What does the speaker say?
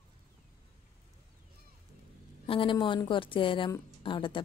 അങ്ങനെ മോൻ കുറച്ച് നേരം അവിടുത്തെ